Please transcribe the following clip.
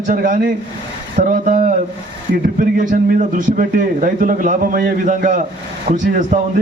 కానీ తర్వాత ఈ డ్రిప్ ఇరిగేషన్ మీద దృష్టి పెట్టి రైతులకు లాభమయ్యే విధంగా కృషి చేస్తూ ఉంది.